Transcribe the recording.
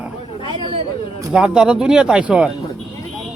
যার দ্বারা দুনিয়া তাইছ।